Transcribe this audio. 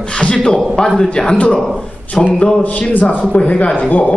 다시 또 빠져들지 않도록 좀 더 심사숙고해가지고.